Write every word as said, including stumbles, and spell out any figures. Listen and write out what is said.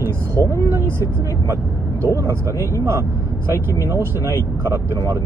そんなに説明、まあ、どうなんですかね。今、最近見直してないからっていうのもあるん